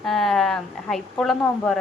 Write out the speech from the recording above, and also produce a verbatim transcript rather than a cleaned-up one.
ഹൈപ്പുള്ള നോമ്പുറ.